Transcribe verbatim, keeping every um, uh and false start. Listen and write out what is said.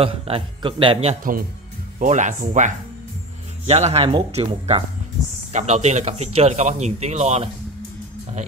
Đây, cực đẹp nha, thùng gỗ lạng thùng vàng. Giá là hai mươi mốt triệu một cặp. Cặp đầu tiên là cặp phía trên, các bác nhìn tiếng loa này. Đấy.